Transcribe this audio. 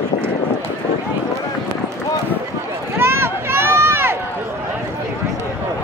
Get out, guys!